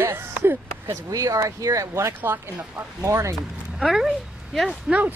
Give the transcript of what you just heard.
Yes, because we are here at 1 o'clock in the morning. Are we? Yes. No,